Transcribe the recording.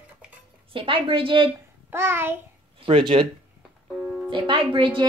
Say bye, Bridget. Bye. Bridget. Say bye, Bridget.